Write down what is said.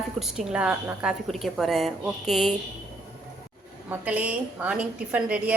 Coffee குடிச்சிட்டிங்களா? நான் coffee குடிக்க போகிறேன். ஓகே மக்களே, மார்னிங் டிஃபன் ரெடியாக.